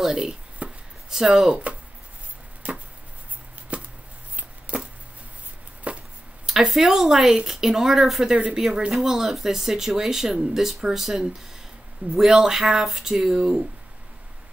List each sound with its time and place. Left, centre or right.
0.1 s speech: centre
0.6 s chopping: right
1.1 s speech: centre
1.5 s speech: right
3.7 s chopping: right
4.4 s a sound: right
5.9 s chopping: right
6.7 s speech: centre